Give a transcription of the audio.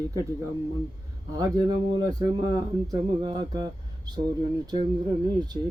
చీకటి గమ్మను. ఆ దినముల శ్రమ అంతముగాక, సూర్యుని చంద్రుని.